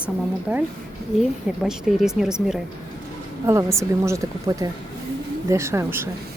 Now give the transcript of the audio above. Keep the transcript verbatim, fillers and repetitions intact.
Сама модель і, як бачите, і різні розміри. Але ви собі можете купити дешевше.